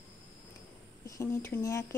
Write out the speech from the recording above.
এইখিনি ধুনীয়াকৈ।